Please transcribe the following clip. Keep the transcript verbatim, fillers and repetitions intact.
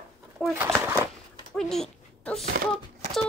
What? We need the.